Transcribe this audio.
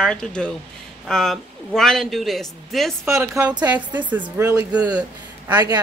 To do. Run and do this. This for the Kotex, this is really good. I got